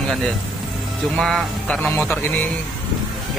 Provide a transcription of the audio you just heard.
Kan ya. Cuma karena motor ini.